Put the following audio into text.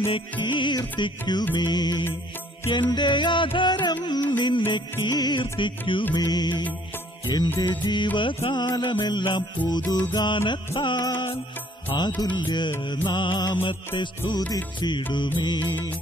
നിന്നെ കീർത്തിക്കുമേ, എന്റെ അധരം നിന്നെ കീർത്തിക്കുമേ. എന്റെ ജീവകാലമെല്ലാം പുതുഗാനത്താൽ അതുല്യ നാമത്തെ സ്തുതിച്ചിടുമേ.